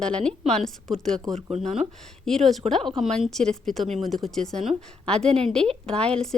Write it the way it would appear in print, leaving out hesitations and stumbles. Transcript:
ఉండాలని మనస్ఫూర్తిగా కోరుకుంటున్నాను. ఈరోజు కూడా ఒక మంచి రెసిపీతో మీ ముందుకు వచ్చేసాను. అదేనండి రాయలసీమ.